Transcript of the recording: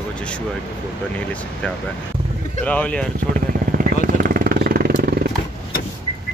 वो जशुआ की फ़ोटो नहीं ले सकते आप। राहुल यार छोड़ देना।